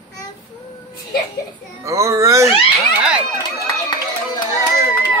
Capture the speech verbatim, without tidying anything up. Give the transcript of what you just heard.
I'm four years old. All right. All right. All right.